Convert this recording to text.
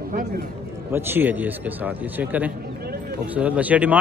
बच्ची है जी इसके साथ, ये चेक करें, खूबसूरत बच्ची। डिमांड।